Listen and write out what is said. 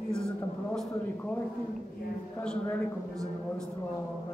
Izuzetan prostor i kolektiv i, kažem, veliko mi je zadovoljstvo.